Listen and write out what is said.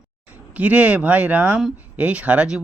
কিরে ভাই রাম, এই সারা জীবন।